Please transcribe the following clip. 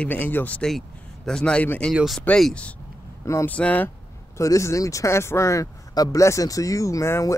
Even in your state. That's not even in your space. You know what I'm saying? So this is me transferring a blessing to you, man.